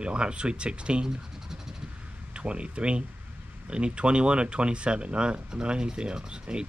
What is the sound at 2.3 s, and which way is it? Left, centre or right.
Speech, right.